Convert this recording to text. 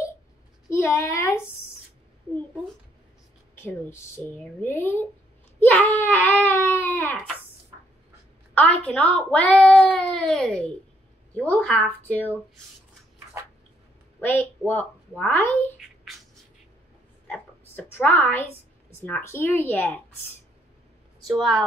Yes. Can we share it? Yes! I cannot wait! You will have to. Wait, what? Why? That surprise is not here yet. So I'll